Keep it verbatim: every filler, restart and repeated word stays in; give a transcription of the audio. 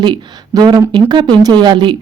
దూరం ఇంకా పెంచేయాలి.